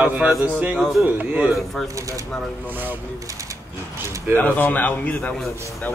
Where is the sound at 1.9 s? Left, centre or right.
Right.